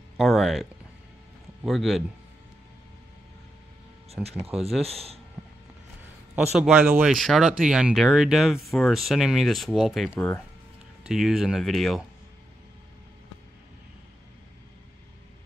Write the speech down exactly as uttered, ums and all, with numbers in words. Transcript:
Alright, we're good. So I'm just gonna close this. Also, by the way, shout out to Yandere Dev for sending me this wallpaper to use in the video.